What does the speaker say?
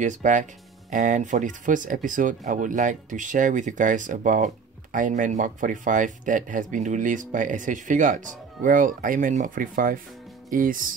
Years back, and for this first episode, I would like to share with you guys about Iron Man Mark 45 that has been released by S.H.Figuarts. Well, Iron Man Mark 45 is